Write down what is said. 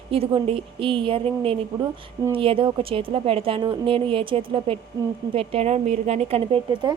ఇదిగోండి ఈ ear ring నేను ఇప్పుడు ఏదో ఒక చేతిలో పెడతాను. నేను ఏ చేతిలో పెట్టానో మీరు కానీ కనిపెట్టితే.